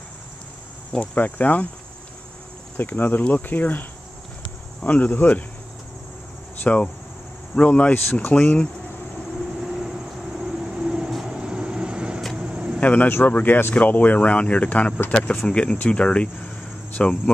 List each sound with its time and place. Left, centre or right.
1.1 s speech: left
2.8 s speech: left
4.8 s speech: left
6.7 s speech: left
7.9 s speech: left
9.7 s vehicle: centre
12.4 s a sound: centre
12.8 s speech: left
13.7 s speech: left